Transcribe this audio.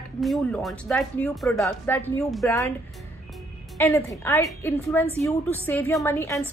New launch, that new product, that new brand, anything. I influence you to save your money and